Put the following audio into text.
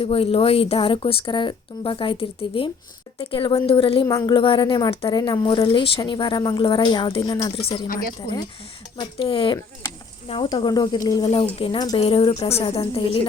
ಇಲ್ಲೋ ಈ ದಾರಕ್ಕೋಸ್ಕರ ತುಂಬ ಕಾಯ್ತಿರ್ತೀವಿ. ಮತ್ತು ಕೆಲವೊಂದು ಊರಲ್ಲಿ ಮಂಗಳವಾರನೇ ಮಾಡ್ತಾರೆ. ನಮ್ಮೂರಲ್ಲಿ ಶನಿವಾರ, ಮಂಗಳವಾರ ಯಾವ ದಿನನಾದರೂ ಸರಿ ಮಾಡ್ತಾರೆ. ಮತ್ತು ನಾವು ತಗೊಂಡು ಹೋಗಿರ್ಲಿಲ್ವಲ್ಲ ಹುಗ್ಗಿನ, ಬೇರೆಯವರು ಪ್ರಸಾದ ಅಂತ ಹೇಳಿ.